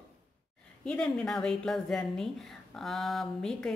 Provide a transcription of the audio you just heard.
ఇదండి నా weight loss journey. మీకు.